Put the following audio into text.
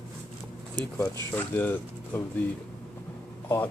Declutch of the